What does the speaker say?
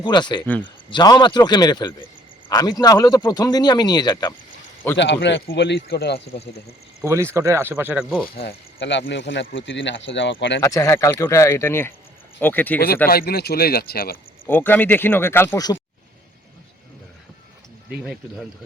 কুকুর আছে, যাওয়া মাত্র ওকে মেরে ফেলবে। আমি না হলেও তো প্রথম দিনই আমি নিয়ে যেতাম ওই কুকুরকে। আপনার পূবালী স্কাউটের আশেপাশে দেখুন। পূবালী স্কাউটের আশেপাশে রাখবো। হ্যাঁ, তাহলে আপনি ওখানে প্রতিদিন আসা যাওয়া করেন। আচ্ছা হ্যাঁ, কালকে ওটা এটা নিয়ে ওকে ঠিক আছে। তাহলে কয়েকদিনে চলেই যাচ্ছে আবার। ওকে আমি দেখিনি, ওকে কাল পরশু দেখি ভাই একটু ধরেন তো।